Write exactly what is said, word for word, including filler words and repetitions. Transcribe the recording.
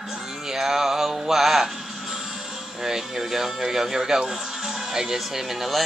Yeah. Alright, here we go, here we go, here we go. I just hit him in the leg.